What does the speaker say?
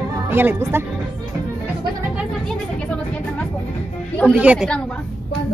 A ella les gusta. Supuestamente esta tienda dice que son los que entran más con billete.